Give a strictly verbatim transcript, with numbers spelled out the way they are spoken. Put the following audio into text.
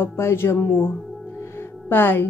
Pai de amor. Pai,